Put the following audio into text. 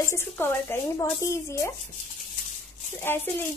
ऐसे इसको कवर करेंगे, बहुत ही इजी है। तो ऐसे लीजिए।